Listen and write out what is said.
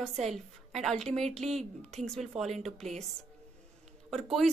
Yourself and ultimately things will fall into place. और कोई